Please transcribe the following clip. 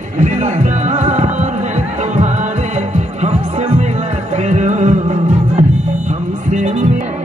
दिलदार है तुम्हारे, हमसे मिला करो, हमसे।